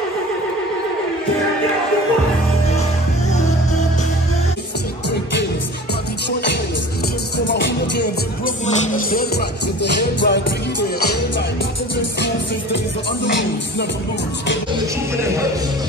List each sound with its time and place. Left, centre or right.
7.4 s music: left
8.6 s music: left